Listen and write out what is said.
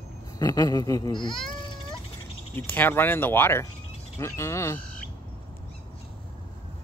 You can't run in the water. Mm-mm.